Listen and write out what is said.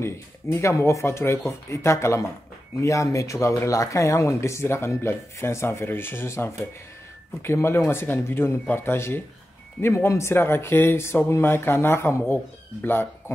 N'i ka mɔgɔ fatura i kɔfɛ, i t'a kalama, n'i y'a mɛn cogoya wɛrɛ la, a ka ɲi. An kɔni décidera ka nin bila fɛn sanfɛ, réseaux sociaux sanfɛ, pour que maliyɛnw ka se ka nin vidéo nin partager. Ni mɔgɔ min sera ka kɛ sababu ɲuman ye k'a n'a ka mɔgɔw bila.